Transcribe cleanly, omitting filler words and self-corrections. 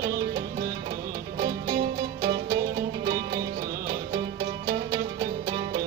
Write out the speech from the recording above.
(no speech)